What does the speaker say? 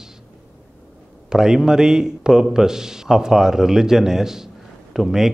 Primary purpose of our religion is to make